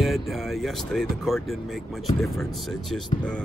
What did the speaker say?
Yesterday, the court didn't make much difference. It just.